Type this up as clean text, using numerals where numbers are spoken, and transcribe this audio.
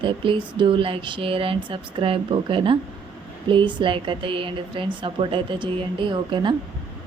Please do like, share and subscribe, ఓకేనా? Please like అయితే చేయండి ఫ్రెండ్స్, సపోర్ట్ అయితే చేయండి, ఓకేనా?